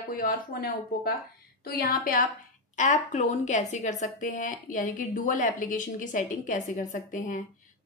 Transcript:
कोई और फ़ोन है ओप्पो का, तो यहाँ पे आप ऐप क्लोन कैसे कर सकते हैं, यानी कि डुअल एप्लीकेशन की सेटिंग कैसे कर सकते हैं।